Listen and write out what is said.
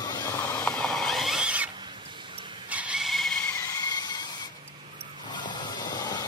(no speech)